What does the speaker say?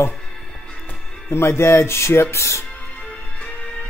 And my dad's ships.